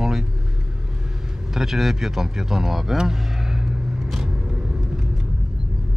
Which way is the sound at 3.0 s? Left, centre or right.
Centre.